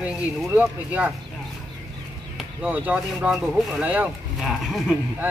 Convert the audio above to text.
20.000 uống nước được chưa? Rồi cho thêm lon bầu húc ở lấy không? Dạ. Đây.